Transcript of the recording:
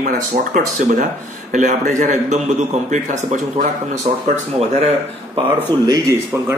મારા શોર્ટકટ્સ છે બધા. એટલે આપણે જ્યારે એકદમ બધું કમ્પ્લીટ થશે પછી હું થોડાક તમને શોર્ટકટ્સમાં વધારે પાવરફુલ લઈ જઈશ, પણ ઘણા.